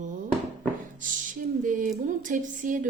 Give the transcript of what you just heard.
Şimdi bunu tepsiye